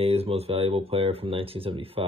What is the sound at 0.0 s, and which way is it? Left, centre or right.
Speech, right.